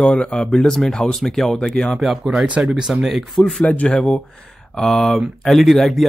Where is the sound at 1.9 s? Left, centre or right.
Centre.